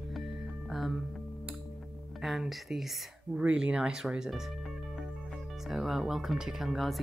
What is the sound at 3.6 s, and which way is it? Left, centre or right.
Speech, centre.